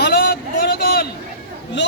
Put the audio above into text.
ভারত বড় দল।